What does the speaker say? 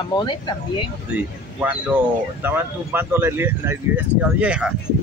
Mamones también. Sí, cuando estaban tumbando la iglesia vieja.